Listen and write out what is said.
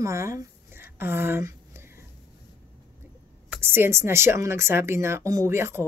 Since na siya ang nagsabi na umuwi ako.